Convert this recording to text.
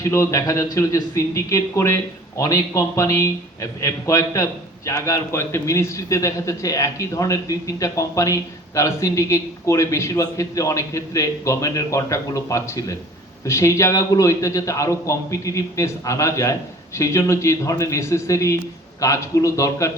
ছিল, দেখা যাচ্ছিল যে সিন্ডিকেট করে অনেক কোম্পানি কয়েকটা জায়গার কয়েকটা মিনিস্ট্রিতে দেখা যাচ্ছে একই ধরনের দুই তিনটা কোম্পানি তারা সিন্ডিকেট করে বেশিরভাগ ক্ষেত্রে, অনেক ক্ষেত্রে গভর্নমেন্টের কন্ট্রাক্টগুলো পাচ্ছিলেন। তো সেই জায়গাগুলো এটা যাতে আরও কম্পিটিটিভনেস আনা যায়, সেই জন্য যে ধরনের নেসেসারি কাজগুলো দরকার।